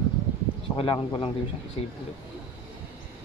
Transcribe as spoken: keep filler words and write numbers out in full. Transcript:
So, kailangan ko lang din siya i-save ulit.